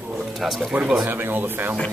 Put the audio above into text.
What the task at hand is. What about having all the family?